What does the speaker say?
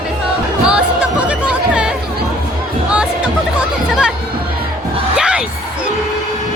아, 심장 터질 것 같아. 아, 심장 터질 것 같아. 제발. 야, 이씨!